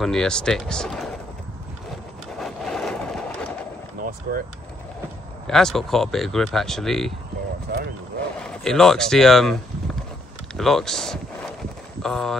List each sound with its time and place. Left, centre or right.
0.0 s speech: centre
2.3 s wood: centre
5.5 s speech: centre
7.7 s speech: right
8.4 s speech: centre